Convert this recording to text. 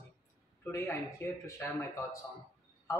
Today I am here to share my thoughts on how